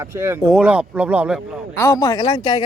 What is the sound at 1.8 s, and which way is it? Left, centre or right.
Speech, centre.